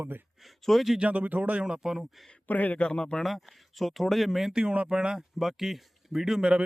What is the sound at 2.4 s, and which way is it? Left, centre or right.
Speech, left.